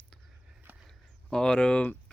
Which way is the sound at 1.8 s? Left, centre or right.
Left.